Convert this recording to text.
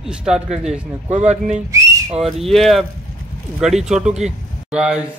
Start कर दिया इसने, कोई बात नहीं। और ये घड़ी छोटू की। गाइस।